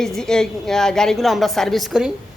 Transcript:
এই গাড়িগুলো আমরা সার্ভিস করি।